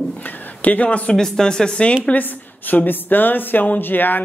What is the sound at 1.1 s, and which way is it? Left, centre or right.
Speech, centre.